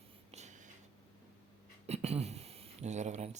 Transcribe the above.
చూసారా ఫ్రెండ్స్?